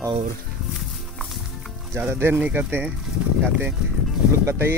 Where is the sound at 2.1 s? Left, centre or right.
Right.